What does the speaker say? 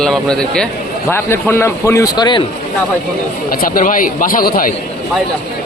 আপনাদেরকে। ভাই, আপনার ফোন ইউজ করেন? না ভাই, ফোন। আচ্ছা, আপনার ভাই বাসা কোথায়? বাইলা।